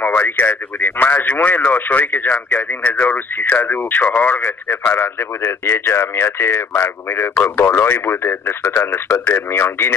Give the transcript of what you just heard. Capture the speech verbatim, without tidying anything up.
آوری کرده بودیم. مجموع لاشه‌هایی که جمع کردیم هزار و سیصد و چهار قطعه پرنده بوده. یه جمعیت مرگ و میر بالایی بوده نسبتا نسبت به میانگین.